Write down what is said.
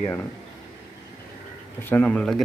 പക്ഷേ നമ്മളുടെ.